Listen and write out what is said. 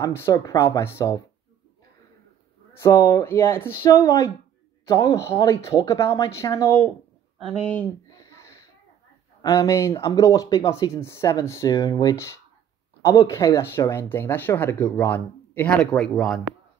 I'm so proud of myself. So, yeah, it's a show I don't hardly talk about on my channel. I mean, I'm gonna watch Bigmouth Season 7 soon, which I'm okay with that show ending. That show had a good run. It had a great run.